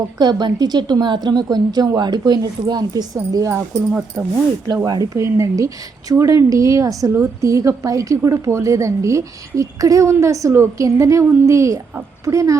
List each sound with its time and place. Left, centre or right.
0.2 s a woman's voice: right
3.2 s speech: right
4.9 s speech: right
5.1 s a woman's voice: right